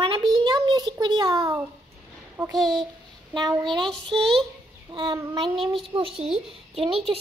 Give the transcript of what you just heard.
Wanna be in your music video. Okay, now when I say my name is Mushi, you need to